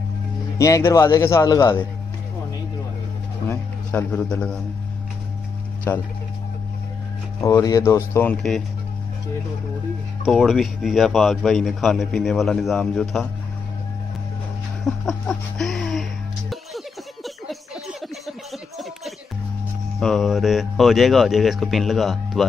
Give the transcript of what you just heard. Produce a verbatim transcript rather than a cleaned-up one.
यहाँ एक दरवाजे के साथ लगा दे। नहीं, चल फिर उधर लगा दे, चल। और ये दोस्तों उनके तोड़ भी दिया फाक भाई ने खाने पीने वाला निज़ाम जो था। और हो जाएगा हो जाएगा, इसको पिन लगा दोबारा।